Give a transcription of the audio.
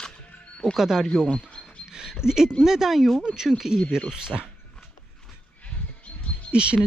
O kadar yoğun. Neden yoğun? Çünkü iyi bir usta. İşini